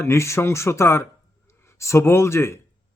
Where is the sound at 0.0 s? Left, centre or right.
Left.